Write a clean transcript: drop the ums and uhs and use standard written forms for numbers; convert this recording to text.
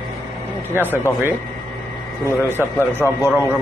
ঠিক আছে, কফি আপনার সব গরম।